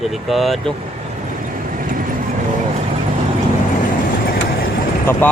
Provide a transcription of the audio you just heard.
Delikado. Oh.